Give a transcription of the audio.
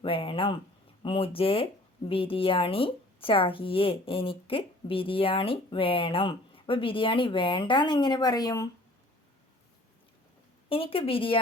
വേണം. മുജേ ബിരിയാണി ചാഹിയേ, എനിക്ക് ബിരിയാണി വേണം. അപ്പോൾ ബിരിയാണി വേണ്ടാന്ന് എങ്ങനെ പറയും? എനിക്ക് ബിരിയാണി.